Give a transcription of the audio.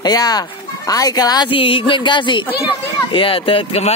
Ya, ai kasih, Hikmet kasih. Tidak, tidak. Ya, kembali.